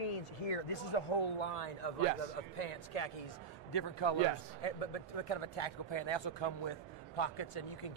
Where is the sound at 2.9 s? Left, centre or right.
Left.